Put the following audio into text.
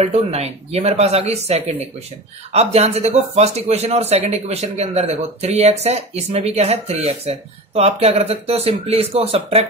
To 9। ये मेरे पास आ गई सेकंड इक्वेशन। अब ध्यान से देखो फर्स्ट इक्वेशन और सेकंड इक्वेशन के अंदर देखो 3x है, इसमें भी क्या है 3x है, तो आप क्या कर सकते हो सिंपली इसको सब्ट्रैक्ट।